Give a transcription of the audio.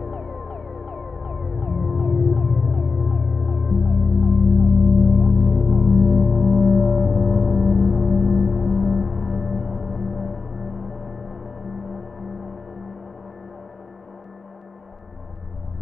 (no speech)